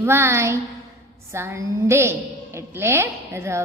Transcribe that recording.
Y, Sunday એટલે.